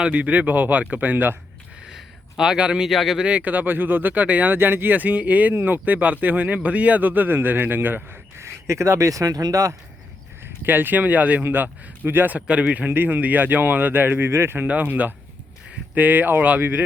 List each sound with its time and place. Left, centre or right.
0.0 s speech: centre
1.8 s speech: centre
3.2 s speech: right
8.4 s speech: right
10.4 s speech: right
12.5 s speech: centre; by 14.7 s right
14.7 s speech: right